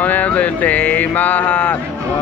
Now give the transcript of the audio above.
Take my heart.